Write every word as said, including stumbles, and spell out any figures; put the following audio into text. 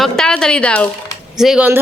তাড়াতাড়ি দাও, যে গন্ধ।